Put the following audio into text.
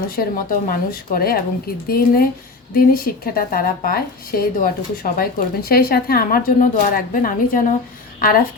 মানুষের মতো মানুষ করে এবং কি দিনে দিনই শিক্ষাটা তারা পায়, সেই দোয়াটুকু সবাই করবেন। সেই সাথে আমার জন্য দোয়া রাখবেন, আমি যেন আরাফ।